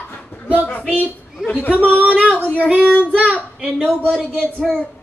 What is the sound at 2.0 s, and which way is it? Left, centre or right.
Speech, right.